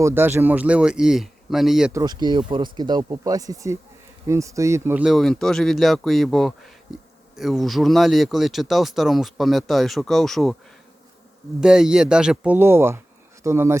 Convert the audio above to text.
Навіть, можливо, і в мене є трошки, я його порозкидав по пасіці. Він стоїть, можливо, він теж відлякує, бо в журналі я коли читав старому, пам'ятаю, що казав, що де є навіть полова, хто на.